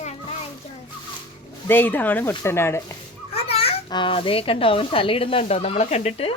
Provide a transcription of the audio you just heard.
ദേ ഇതാണ് മുട്ടനാട്. ആ അതേ കണ്ടോ, അവൻ തലയിടുന്നുണ്ടോ നമ്മളെ കണ്ടിട്ട്?